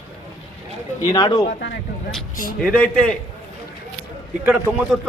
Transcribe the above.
ఈనాడు ఏదైతే ఇక్కడ తుంగతుర్తి.